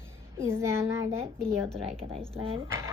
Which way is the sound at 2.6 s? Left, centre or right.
Centre.